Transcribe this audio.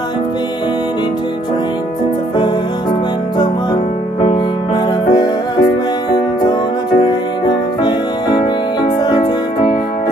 I've been into trains since I first went on one. When I first went on a train, I was very excited.